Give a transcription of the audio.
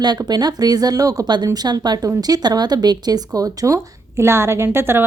లేకపోయినా ఫ్రీజర్లో ఒక 10 నిమిషాల పాటు ఉంచి తర్వాత బేక్ చేసుకోవచ్చు. ఇలా అరగంట తర్వాత.